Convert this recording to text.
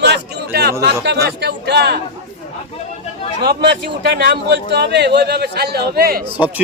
মাছ কি উঠা, পাবদা মাছটা উঠা, সব মাছই উঠা, নাম বলতে হবে, ওইভাবে ছাড়লে হবে। সব।